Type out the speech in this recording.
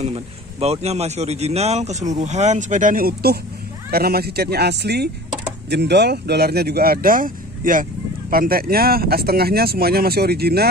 Teman-teman, bautnya masih original, keseluruhan sepeda ini utuh karena masih catnya asli, jendol, dolarnya juga ada ya, pantainya, setengahnya semuanya masih original.